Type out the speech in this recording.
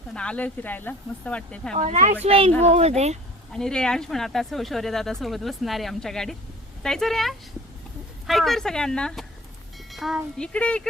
पण आलोय फिरायला, मस्त वाटतंय family. Nice rainbow over there. आणि रेयांश पण आता शौर्यदादा सोबत बसणार आहे आमच्या गाडीत. जायचं रेयांश? हाय कर सगळ्यांना. Hi. इकडे इकडे.